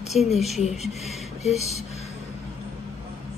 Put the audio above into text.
Teenage years. This.